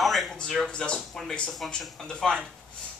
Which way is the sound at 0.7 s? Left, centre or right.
Centre.